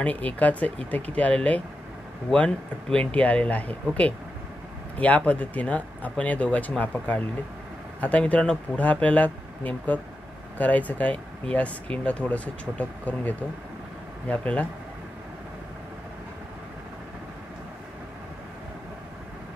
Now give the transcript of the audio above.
आणि एकाचं इथं किती आलेलं आहे, 120 आलेलं आहे. ओके, या पद्धतीनं आपण या दोघांची मापं काढलेली. आता मित्रांनो पुढं आपल्याला नेमकं करायचं काय, मी या स्क्रीनला थोडंसं छोटं करून घेतो, म्हणजे आपल्याला.